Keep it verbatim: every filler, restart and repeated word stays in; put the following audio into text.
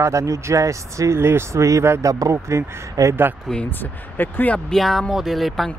Da New Jersey, l'East River, da Brooklyn e da Queens. E qui abbiamo delle panchine.